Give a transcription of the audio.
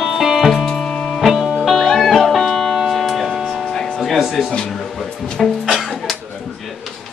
Yeah. I was gonna say something real quick, but I forget.